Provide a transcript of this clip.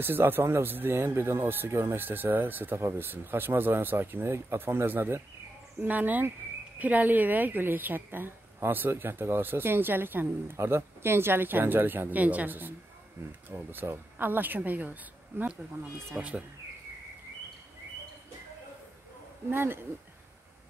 Siz ad familiyanızı deyin, birdən o sizi görmək istəsə, sizi tapa bilsin. Xaçmaz rayon sakini, ad familiyanız nədir? Mənim Pirəliyevə Güleykətdə. Hansı kənddə qalırsınız? Gəncəli kəndində. Harda? Gəncəli kəndində. Gəncəli kəndində qalırsınız. Oldu, sağ olun. Allah kömək olsun. Mən qurban olum sənə. Başla. Mən.